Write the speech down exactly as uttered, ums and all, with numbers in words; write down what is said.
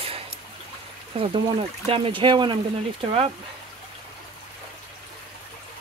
Because I don't want to damage her when I'm going to lift her up.